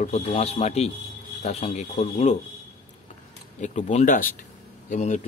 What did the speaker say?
অল্প দোআঁশ মাটি, তার সঙ্গে খোল গুঁড়ো, একটু বোনডাস্ট এবং একটু